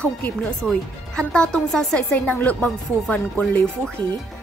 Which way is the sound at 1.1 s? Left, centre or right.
Centre.